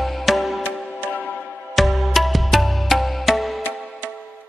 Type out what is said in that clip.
(no speech)